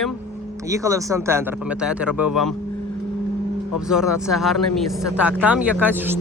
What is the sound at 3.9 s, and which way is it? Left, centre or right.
Speech, centre.